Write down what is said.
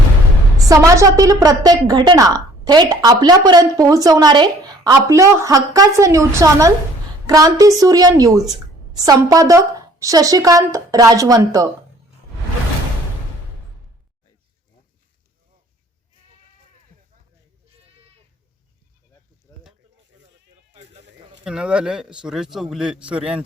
समाजातील प्रत्येक घटना थेट आपल्यापर्यंत पोहोचवणारे आपलं हक्काचं न्यूज चॅनल क्रांती सूर्य न्यूज. संपादक शशिकांत राजवंत. महिना झाले सुरेश चौगुले सर यांच्या.